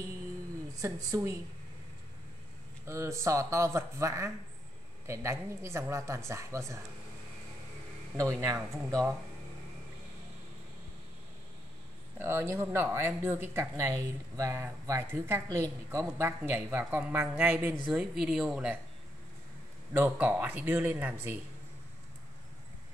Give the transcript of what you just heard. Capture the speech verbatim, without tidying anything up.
Sân xui, ờ, sò to vật vã để đánh những cái dòng loa toàn giải bao giờ. Nồi nào vung đó. Ờ, như hôm nọ em đưa cái cặp này và vài thứ khác lên thì có một bác nhảy vào comment ngay bên dưới video là đồ cỏ thì đưa lên làm gì.